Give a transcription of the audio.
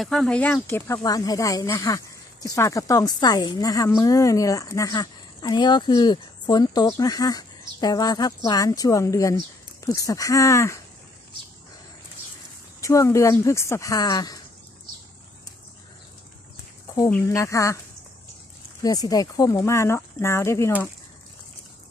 ความพยายามเก็บผักหวานให้ได้นะคะ เจ๊ฟ้าก็ต้องใส่นะคะ มือนี่แหละนะคะ อันนี้ก็คือฝนตกนะคะ แต่ว่าผักหวานช่วงเดือนพฤษภา ช่วงเดือนพฤษภาคมนะคะ เพื่อสิได้คมออกมาเนาะ หนาวเด้อพี่น้อง